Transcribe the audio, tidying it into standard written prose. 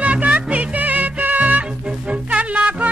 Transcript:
Lagatti ceeta. Qallaa.